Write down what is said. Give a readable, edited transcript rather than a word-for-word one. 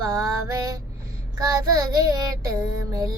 വാവേ കഥ കേട്ട്.